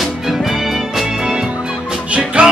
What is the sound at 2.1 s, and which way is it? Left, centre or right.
Music, right.